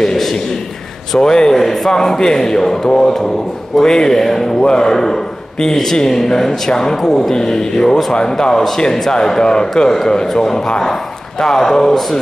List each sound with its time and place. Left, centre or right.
0.0 s a man's voice: centre